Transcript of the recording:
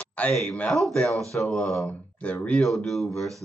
Hey, man, I hope they don't show that Rio dude versus.